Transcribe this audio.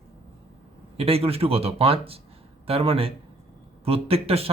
এটা equals to কত? 5। তার মানে প্রত্যেকটার।